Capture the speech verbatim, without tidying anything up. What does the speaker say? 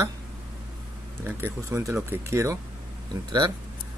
Vean que es justamente lo que quiero entrar.